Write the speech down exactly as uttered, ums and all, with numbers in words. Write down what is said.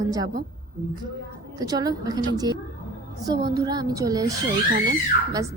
যাব। তো চলো ওখানে যে। সো বন্ধুরা, আমি চলে এসেছি ওইখানে, বাস।